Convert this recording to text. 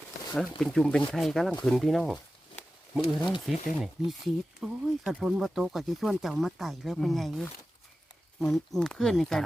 กำลังเป็นจุ่มเป็นไข่กำลังขึ้นพี่น้อง มื้ออื่นมันสิทธิ์เด้นี่ มีสิทธิ์ โอ้ย คันฝนบ่ตกก็สิชวนเจ้ามาไต่แล้วพ่อใหญ่เอ้ย เหมือนมื้อคืนนี่ก็